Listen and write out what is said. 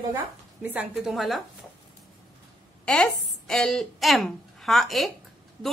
बघा, मी सांगते तुम्हाला. SLM हा एक.